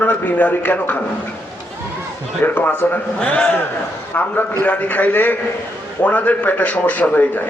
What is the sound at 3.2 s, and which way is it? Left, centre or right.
Speech, left.